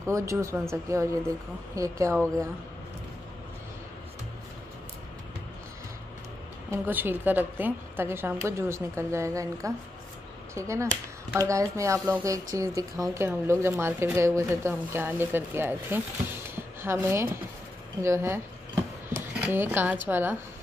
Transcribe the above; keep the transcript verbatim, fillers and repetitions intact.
को जूस बन सके। और ये देखो ये क्या हो गया, इनको छील कर रखते हैं ताकि शाम को जूस निकल जाएगा इनका, ठीक है ना। और गाइस मैं आप लोगों को एक चीज़ दिखाऊं कि हम लोग जब मार्केट गए हुए थे तो हम क्या लेकर के आए थे। हमें जो है ये कांच वाला।